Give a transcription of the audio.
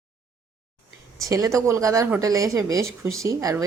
ছেলে তো কলকাতার হোটেলে এসে বেশ খুশি, আর।